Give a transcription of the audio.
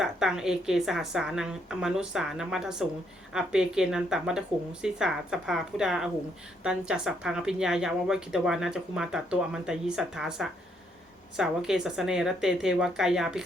Sataṃ eke sahassānaṃ, amanussānamaddasuṃ. Appekenantamaddakkhuṃ, disā sabbā phuṭā ahuṃ. Tañca sabbaṃ abhiññāya, vavakkhitvāna cakkhumā, tato āmantayi satthā, sāvake sāsane rate. Devakāyā